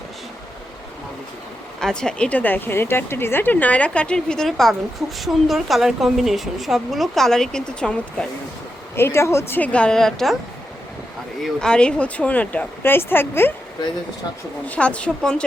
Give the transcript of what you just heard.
আচ্ছা, এটা দেখেন, এটা একটা ডিজাইন, এটা নায়রা কাটের ভিতরে পাবেন। খুব সুন্দর কালার কম্বিনেশন, সবগুলো কালারই কিন্তু চমৎকার। এটা হচ্ছে গারারাটা, আর এই হচ্ছে ওনাটা। প্রাইস থাকবে প্রাইস আছে 750। 750।